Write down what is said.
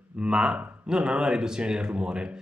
Ma non hanno la riduzione del rumore.